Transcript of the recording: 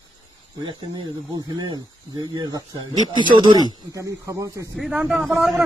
ওই একটা মেয়ে যে বলছিলেন যে ইয়ের বাচ্চা। দীপ্তি চৌধুরী। এটা আমি ক্ষমা চাইছি।